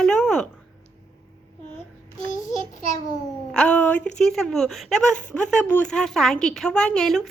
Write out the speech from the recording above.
ลูก ที่สบู่ โอ้ยที่สบู่ แล้วภาษาบูภาษาอังกฤษเขาว่าไงลูก?